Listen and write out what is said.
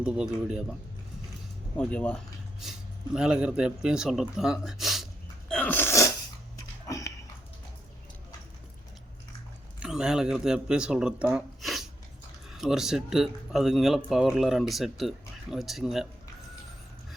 பொழுதுபோக்கு வீடியோ தான். ஓகேவா? மேலே இருக்கிறத எப்பயும் சொல்கிறது தான். மேலே இருக்கிறத எப்பயும் சொல்கிறது தான். ஒரு செட்டு, அதுக்கு மேலே பவரில் 2 செட்டு வச்சுங்க.